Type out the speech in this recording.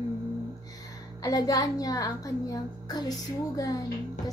Alagaan niya ang kanyang kalusugan.